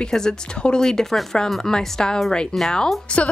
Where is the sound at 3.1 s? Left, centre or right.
Left.